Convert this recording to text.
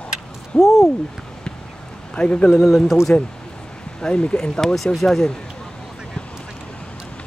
哇！拍个个人的人头先，来每个缘投笑笑先。